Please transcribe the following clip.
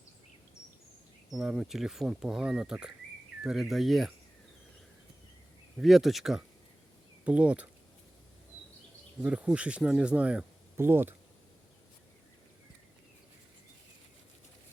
Наверно, телефон погано так передає. Веточка, плод. Верхушечна, не знаю, плод.